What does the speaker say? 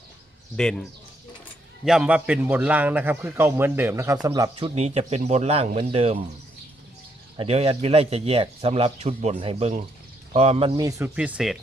เด่น ย้ำว่าเป็นบนล่างนะครับ คือเก่าเหมือนเดิมนะครับสำหรับชุดนี้จะเป็นบนล่างเหมือนเดิม เดี๋ยวแอดวิไลจะแยกสำหรับชุดบนให้เบิงเพราะว่ามันมีชุดพิเศษ